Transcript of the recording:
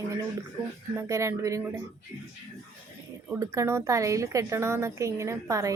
എങ്ങനെ ഉടുക്കും എന്നൊക്കെ രണ്ടുപേരും കൂടെ ഉടുക്കണോ തലയിൽ കെട്ടണോ എന്നൊക്കെ ഇങ്ങനെ പറയും.